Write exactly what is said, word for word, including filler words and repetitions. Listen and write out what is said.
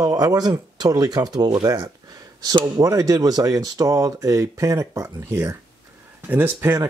I wasn't totally comfortable with that. So what I did was I installed a panic button here. And this panic